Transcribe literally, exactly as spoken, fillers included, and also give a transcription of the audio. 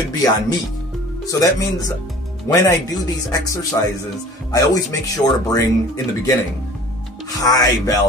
Be on me. So that means when I do these exercises, I always make sure to bring, in the beginning, high value.